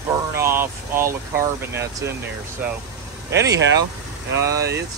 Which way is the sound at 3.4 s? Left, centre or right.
Right.